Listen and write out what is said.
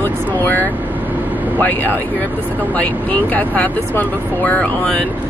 Looks more white out here, but it's like a light pink. I've had this one before on